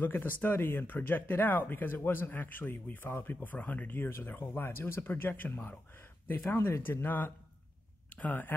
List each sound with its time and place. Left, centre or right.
0.0 s speech: left